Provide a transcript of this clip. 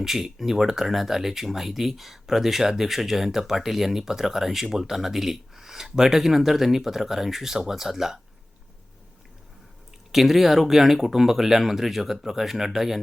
यांची निवड करण्यात आल्याची माहिती प्रदेशाध्यक्ष जयंत पाटील यांनी पत्रकारांशी बोलताना दिली. बैठकीनंतर त्यांनी पत्रकारांशी संवाद साधला. केंद्रीय आरोग्य आणि कुटुंब कल्याण मंत्री जगत प्रकाश नड्डा यांनी.